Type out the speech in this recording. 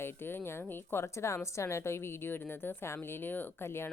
ആയിട്ട് ഞാൻ ഈ കുറച്ച് താമസിച്ചാണ് കേട്ടോ ഈ വീഡിയോ ഇടുന്നത്. ഫാമിലിയിൽ കല്യാണം.